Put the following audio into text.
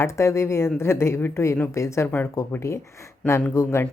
ಮಾಡ್ತಾಯಿದ್ದೀವಿ ಅಂದರೆ ದಯವಿಟ್ಟು ಏನೂ ಬೇಜಾರು ಮಾಡ್ಕೋಬೇಡಿ. ನನಗೂ ಗಂಟು.